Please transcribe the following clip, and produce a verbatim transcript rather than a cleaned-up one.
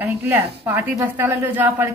कहीं के लिए पार्टी बस्ता लो जाओ पड़।